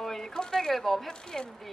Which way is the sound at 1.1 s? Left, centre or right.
Centre.